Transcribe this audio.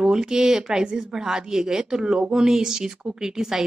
के प्राइजेस बढ़ा दिए गए तो लोगों ने इस चीज़ को क्रिटिसाइज।